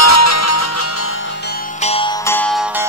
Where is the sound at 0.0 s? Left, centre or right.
Left.